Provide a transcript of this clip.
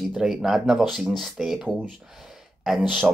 Right, and I'd never seen Staples in some.